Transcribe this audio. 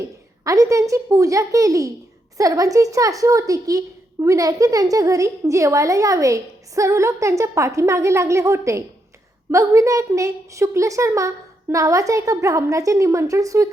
आणि त्यांची पूजा केली. सर्वांची इच्छा अशी होती की विनायकने त्यांच्या घरी जेवायला यावे. सर्व लोक त्यांच्या पाठीमागे लागले होते. मग विनायकने शुक्ल शर्मा नावाच्या एका ब्राह्मणाचे निमंत्रण स्वीकारले.